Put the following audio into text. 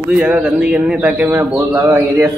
पूरी जगह गंदी करनी है ताकि मैं बहुत ज़्यादा एरिया।